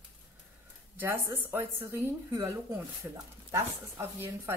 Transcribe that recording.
Das ist Eucerin Hyaluron Filler. Das ist auf jeden Fall